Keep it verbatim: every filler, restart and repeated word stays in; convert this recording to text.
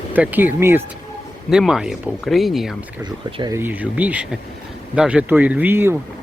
Таких міст немає по Україні, я вам скажу, хоча я їжджу більше. Навіть той Львів.